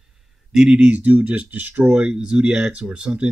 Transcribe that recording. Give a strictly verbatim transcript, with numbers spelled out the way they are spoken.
D D Ds do just destroy Zoodiacs or something.